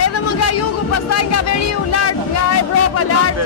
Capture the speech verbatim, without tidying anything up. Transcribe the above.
Edhe më nga jugu, pastaj nga veriu lart, nga Evropa lart.